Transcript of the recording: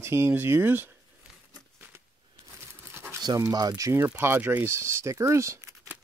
Teams use. Some Junior Padres stickers.